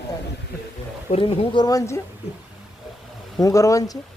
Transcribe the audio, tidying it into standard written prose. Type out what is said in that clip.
પરિન શું કરવાનું છે? શું કરવાનું છે?